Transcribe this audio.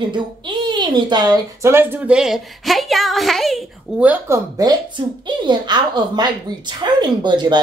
Can do anything. So let's do that. Hey y'all, hey, welcome back to any and all of my returning budget.